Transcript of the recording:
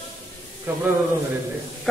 कपड़ा रो रो।